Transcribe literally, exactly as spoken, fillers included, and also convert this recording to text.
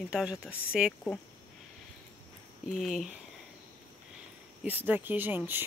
O quintal já tá seco. E isso daqui, gente,